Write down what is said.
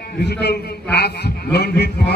Digital class learn with.